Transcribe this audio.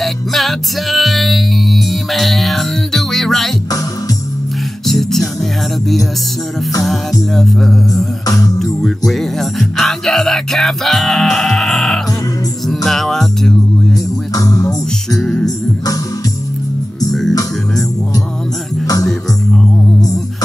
Take my time and do it right. She taught me how to be a certified lover. Do it well under the covers. Now I do it with emotion. Making a woman leave her home.